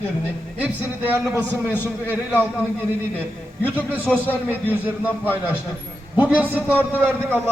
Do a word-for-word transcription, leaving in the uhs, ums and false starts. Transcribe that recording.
Hepsini değerli basın mensubu Ereğli halkının geneliyle YouTube ve sosyal medya üzerinden paylaştık. Bugün startı verdik Allah.